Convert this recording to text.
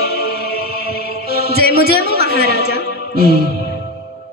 జయము జయము మహారాజా.